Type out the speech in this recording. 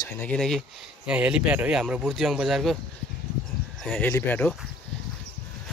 छैन, किनकि यहाँ हेलिप्याड हो है, हाम्रो बुर्तिवाङ बजारको यहाँ हेलिप्याड हो।